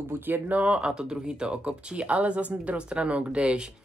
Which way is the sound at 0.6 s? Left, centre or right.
Right.